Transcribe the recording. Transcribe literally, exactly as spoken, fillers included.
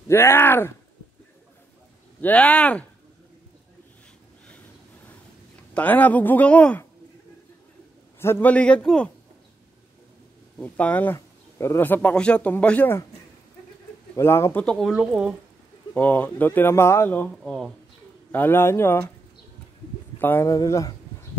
J R! J R! Tanga na, bugbog ako. Sa balikat ko. Putang na. Pero nasa pa ko siya, tumba siya. Wala kang putok ulo ko. Oh, daw tinamaan, oh. Oh. Kala nyo, ah. Tanga na nila.